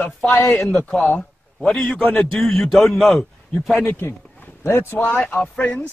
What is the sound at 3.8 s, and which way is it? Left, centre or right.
A man's voice, left.